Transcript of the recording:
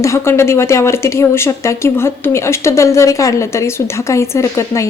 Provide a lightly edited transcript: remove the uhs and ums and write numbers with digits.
अखंड दिवा त्यावरती ठेवू शकता किंवा तुम्ही अष्टदल जरी काढलं तरी सुद्धा काहीच हरकत नाही.